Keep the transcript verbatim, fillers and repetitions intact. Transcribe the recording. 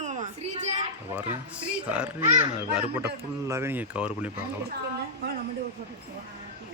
பாருங்க, சரியான அருப்புக்கோட்டை ஃபுல்லாகவே நீங்கள் கவர் பண்ணி பார்க்கலாம்.